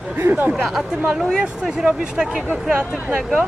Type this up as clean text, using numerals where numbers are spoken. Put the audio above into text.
Dobra, a ty malujesz, coś robisz takiego kreatywnego?